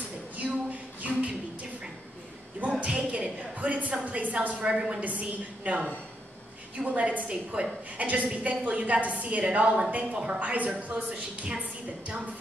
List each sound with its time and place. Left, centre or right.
0.4 s a sound: right
2.8 s a woman's voice: right
5.0 s a woman's voice: right
6.9 s a woman's voice: right